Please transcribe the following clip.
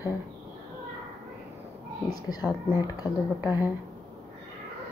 है, इसके साथ नेट का दुपट्टा है।